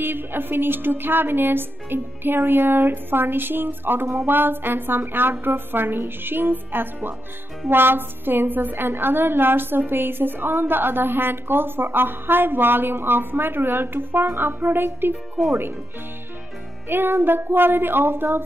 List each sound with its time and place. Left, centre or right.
0.0 s a woman's voice: right
16.9 s a woman's voice: right